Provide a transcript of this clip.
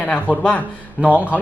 อนาคตว่าน้องเขา